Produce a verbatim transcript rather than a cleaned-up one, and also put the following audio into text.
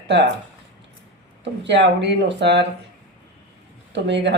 तुमच्या आवडीनुसार तुम्ही घाल.